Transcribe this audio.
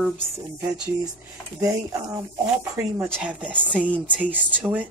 Herbs and veggies, they all pretty much have that same taste to it.